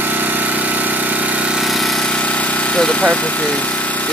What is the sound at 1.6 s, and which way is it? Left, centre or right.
Vehicle, centre.